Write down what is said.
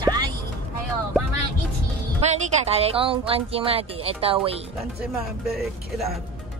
小阿姨还有妈妈一起。妈，你共大家讲，阮这马伫咧佗位？咱这马欲起来。